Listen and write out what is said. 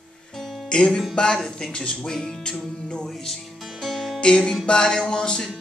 Everybody thinks it's way too noisy. Everybody wants to.